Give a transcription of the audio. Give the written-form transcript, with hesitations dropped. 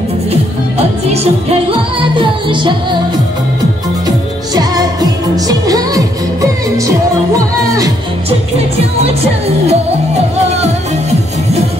忘记伤害我的伤，下眼睛还等着我，这刻叫我怎么办？